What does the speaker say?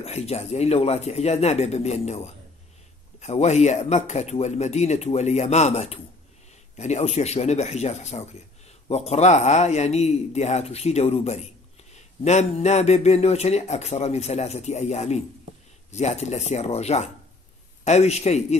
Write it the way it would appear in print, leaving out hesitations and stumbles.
الحجاز، يعني لو ولاتي حجاز نابي بمينوا، وهي مكة والمدينة واليمامة، يعني أو سيشوانة بحجاز حساو كريه، وقراها يعني ديهاتوشتي دوروبري نابي بينوا أكثر من 3 أيام زيادة لسير روجان. أويش كي؟